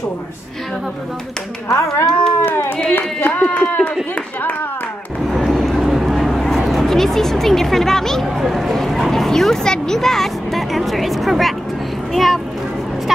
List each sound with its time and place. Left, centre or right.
1.7 s speech: left
2.4 s speech: left
5.3 s vehicle: centre
6.7 s a child's voice: centre